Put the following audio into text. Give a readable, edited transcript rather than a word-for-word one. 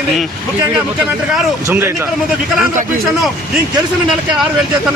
ముఖ్యంగా ముఖ్యమంత్రి గారు ఎన్నికల ముందు వికలాంగుల పెన్షన్ నేను గెలిచిన నెలకే 6,000 చేస్తాను.